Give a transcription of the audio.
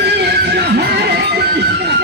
Krishna Hare Krishna.